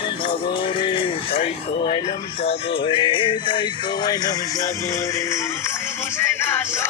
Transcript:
নগরে, তাই তো আইলাম সাগরে, তাই তো আইলাম সাগরে।